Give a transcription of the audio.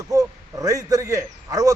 ರೈತರಿಗೆ 60.